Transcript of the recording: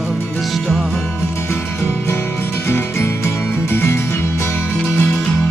The start.